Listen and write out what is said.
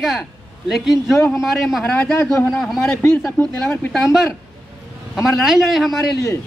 लेकिन जो हमारे महाराजा जो है ना, हमारे वीर सपूत नीलांबर पीताम्बर हमारे लड़ाई लड़े हमारे लिए।